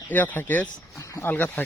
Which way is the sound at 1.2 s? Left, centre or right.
Left.